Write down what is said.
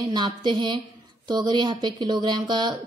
नापते हैं। तो अगर यहाँ पे किलोग्राम का।